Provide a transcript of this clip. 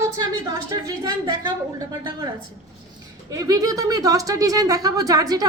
হচ্ছে আমি 10টা ডিজাইন দেখাবো, উল্টাপাল্টা করা আছে। এই ভিডিওতে আমি 10টা ডিজাইন দেখাবো, যার যেটা।